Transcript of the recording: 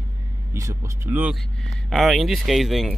it's supposed to look. In this case, then